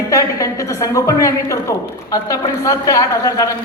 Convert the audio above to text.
त्या ठिकाणी त्याचं संगोपन आम्ही करतो. आतापर्यंत 7 ते 8 हजार झाडांनी.